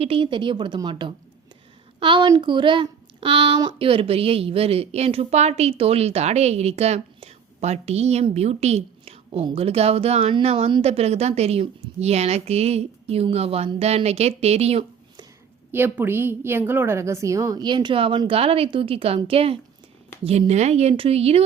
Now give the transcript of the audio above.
கிட்டையும் தெரியப்படுத்த மாட்டோம். அவன் கூற, ஆமாம் இவர் பெரிய இவர் என்று பாட்டி தோளில் தாடையை இடிக்க, பாட்டி என் பியூட்டி, உங்களுக்காவது அண்ணன் வந்த பிறகு தான் தெரியும், எனக்கு இவங்க வந்த அன்னைக்கே தெரியும் எப்படி எங்களோட ரகசியம் என்று அவன் காலரை தூக்கி காமிக்க, என்ன என்று.